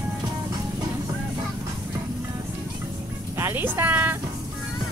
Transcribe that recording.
Kalista.